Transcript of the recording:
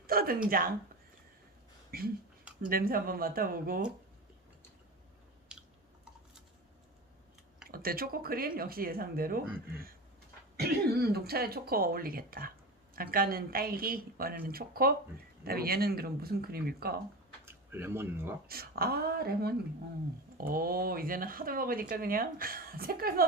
또 등장. 냄새 한번 맡아보고. 어때? 초코크림? 역시 예상대로. 녹차에 초코 어울리겠다. 아까는 딸기, 이번에는 초코. 그다음에 얘는 그럼 무슨 크림일까? 레몬인가? 아, 레몬. 오, 이제는 하도 먹으니까 그냥 색깔만.